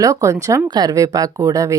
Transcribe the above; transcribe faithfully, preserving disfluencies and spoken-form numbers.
కొంచెం కరివేపాకు కూడా.